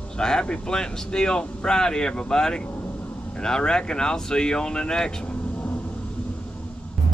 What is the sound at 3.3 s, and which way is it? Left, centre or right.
Speech, left.